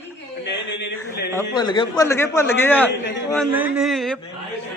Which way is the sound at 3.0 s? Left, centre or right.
Left.